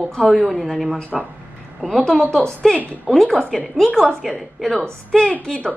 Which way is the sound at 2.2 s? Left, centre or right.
Centre.